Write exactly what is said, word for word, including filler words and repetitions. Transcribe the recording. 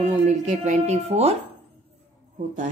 दोनों मिलके twenty four होता है।